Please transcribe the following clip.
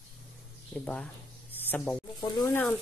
Diba? Sabaw. Kumukulo na ang